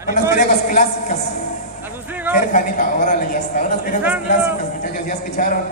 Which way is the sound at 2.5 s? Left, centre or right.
Left.